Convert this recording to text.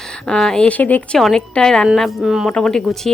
এসে দেখছি অনেকটাই রান্না মোটামুটি গুছিয়ে।